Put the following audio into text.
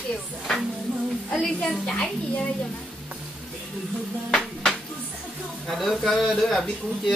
Kiều. Liên cho em trải cái gì ra đây giùm anh. À, đứa nào biết cuốn chưa?